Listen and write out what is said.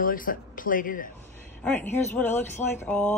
It looks like plated up. All right, here's what it looks like all